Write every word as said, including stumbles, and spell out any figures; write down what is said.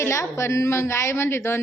पण मग आई म्हणली दोन.